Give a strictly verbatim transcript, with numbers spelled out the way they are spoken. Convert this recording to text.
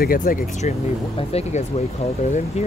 It gets like extremely, I think it gets way colder than here.